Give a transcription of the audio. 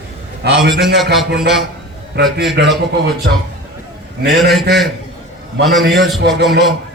ఆ విధంగా కాకుండా ప్రతి గడపకు వచ్చాం. నేనైతే మన నియోజకవర్గంలో.